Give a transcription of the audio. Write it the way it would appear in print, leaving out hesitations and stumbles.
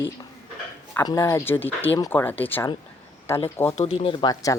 আপনারা যদি টেম করাতে চান তাহলে কত দিনের বাচ্চা?